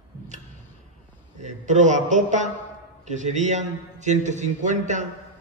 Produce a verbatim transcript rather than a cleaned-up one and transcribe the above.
Eh, proa popa, que serían ciento cincuenta.